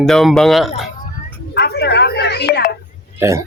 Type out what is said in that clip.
Daw ang banga. After, pila. Ayan.